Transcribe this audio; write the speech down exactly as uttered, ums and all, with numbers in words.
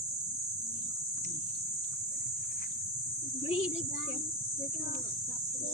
Mahilig siya.